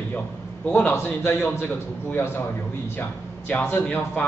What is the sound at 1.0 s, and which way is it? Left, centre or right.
Speech, left.